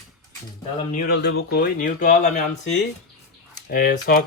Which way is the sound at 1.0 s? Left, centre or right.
Left.